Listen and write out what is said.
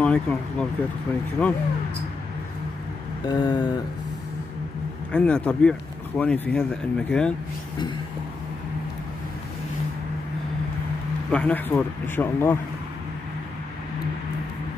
عليكم ورحمة الله وبركاته اخواني الكرام. عندنا تربيع اخواني في هذا المكان، راح نحفر ان شاء الله.